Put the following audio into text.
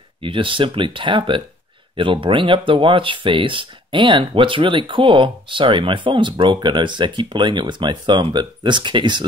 You just simply tap it. It'll bring up the watch face. And what's really cool, sorry, my phone's broken. I keep playing it with my thumb, but this case